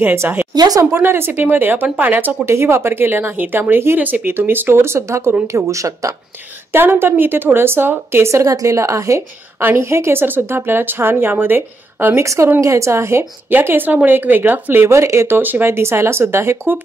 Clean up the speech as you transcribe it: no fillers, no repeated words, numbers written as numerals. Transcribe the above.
घ्यायचा आहे. या संपूर्ण रेसिपीमध्ये आपण पाण्याचा कुठेही वापर केला नाही, त्यामुळे ही रेसिपी तुम्ही स्टोअर सुद्धा करून ठेवू शकता. त्यानंतर मी इथे थोडंसं केसर घातलेलं आहे आणि हे केसर सुद्धा आपल्याला छान यामध्ये मिक्स करून घ्यायचं आहे. या केसरामुळे एक वेगळा फ्लेवर येतो, शिवाय दिसायला सुद्धा हे खूप